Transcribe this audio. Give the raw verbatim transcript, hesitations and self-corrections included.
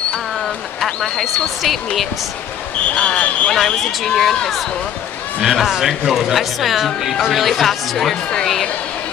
Um, at my high school state meet, uh, when I was a junior in high school, um, I swam a really fast two hundred free.